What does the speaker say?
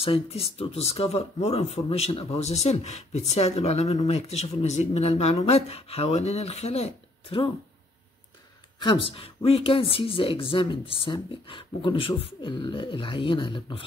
Scientists to discover more information about the cell. بتساعد العلماء انهم يكتشفوا المزيد من المعلومات حوالين الخلايا. True. 5، we can see the examined sample. ممكن نشوف العينة اللي بنفحصها.